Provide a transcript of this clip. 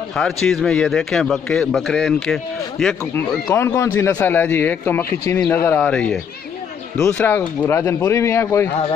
हर चीज़ में ये देखें बकरे इनके। ये कौन कौन सी नस्ल है जी? एक तो मक्खी चीनी नज़र आ रही है, दूसरा राजनपुरी भी है कोई?